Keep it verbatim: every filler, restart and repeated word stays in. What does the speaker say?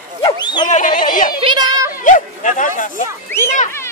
Fina! Natascha! Fina!